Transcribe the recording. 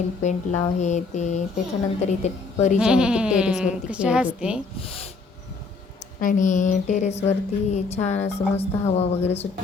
Paint लाव, हे ते. त्याच्यानंतर इथे परी जी आहे ती टेरेसवरती कशी खेळत होती हसते. आणि टेरेसवरती छान असं मस्त हवा वगैरे सुटली.